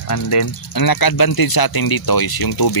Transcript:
And then, ang naka-advantage sa atin dito is yung tubig.